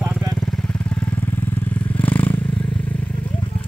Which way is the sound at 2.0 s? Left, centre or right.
Left.